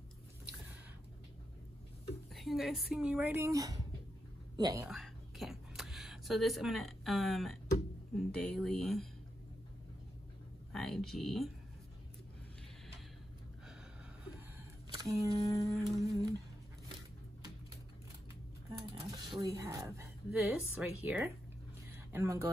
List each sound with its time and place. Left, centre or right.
2.3 s speech: centre
10.7 s speech: centre
15.0 s speech: centre
18.7 s a sound: centre
19.4 s speech: centre
21.9 s a sound: centre